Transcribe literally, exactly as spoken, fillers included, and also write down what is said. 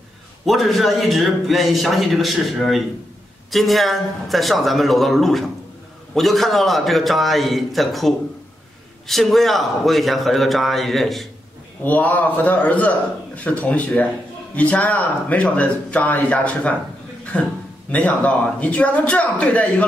我只是一直不愿意相信这个事实而已。今天在上咱们楼的路上，我就看到了这个张阿姨在哭。幸亏啊，我以前和这个张阿姨认识，我和她儿子是同学，以前啊没少在张阿姨家吃饭。哼，没想到啊，你居然能这样对待一个。